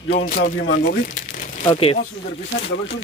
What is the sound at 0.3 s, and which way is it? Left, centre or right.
Speech, left.